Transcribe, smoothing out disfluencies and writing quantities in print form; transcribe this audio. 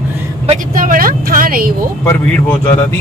But इतना बड़ा था नहीं वो, पर भीड़ बहुत ज्यादा थी।